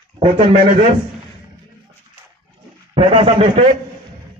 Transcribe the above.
Coach and managers, Prakasam district.